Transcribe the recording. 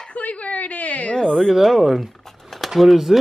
Where it is. Wow, look at that one. What is this?